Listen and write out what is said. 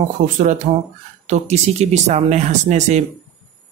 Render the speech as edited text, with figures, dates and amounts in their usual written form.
खूबसूरत हों, तो किसी के भी सामने हंसने से।